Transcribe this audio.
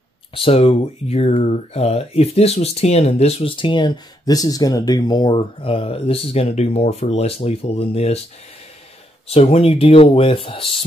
So if this was 10 and this was 10, this is going to do more. This is going to do more for less lethal than this. So when you deal with